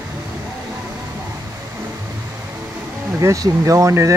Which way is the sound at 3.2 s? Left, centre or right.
Right.